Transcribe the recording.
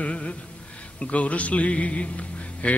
Go to sleep.